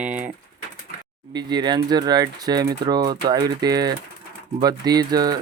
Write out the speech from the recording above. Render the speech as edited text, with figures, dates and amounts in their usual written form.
બીજી ranger ride છે મિત્રો. તો આવી રીતે બધી જ.